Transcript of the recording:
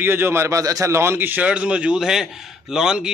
जो हमारे पास अच्छा लॉन की शर्ट्स मौजूद हैं, लॉन की।